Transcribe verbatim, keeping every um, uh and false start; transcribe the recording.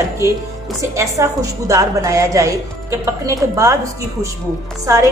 करके उसे ऐसा खुशबूदार बनाया जाए कि पकने के बाद उसकी खुशबू सारे।